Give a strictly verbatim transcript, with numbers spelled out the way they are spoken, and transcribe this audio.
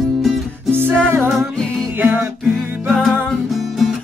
Selvom I er bybørn.